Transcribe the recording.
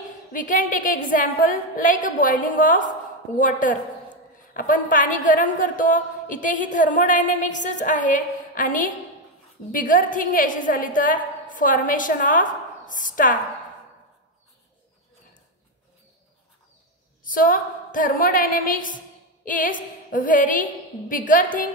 We can take example like a boiling of water. आपण पाणी गरम करतो, इथे ही थर्मोडायनॅमिक्सच आहे. आणि बिगर थिंग घ्यायची झाली तर formation of star. So thermodynamics is very bigger thing.